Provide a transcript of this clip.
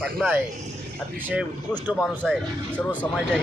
चांगला आहे, अतिशय उत्कृष्ट माणूस आहे. सर्व समाजाच्या.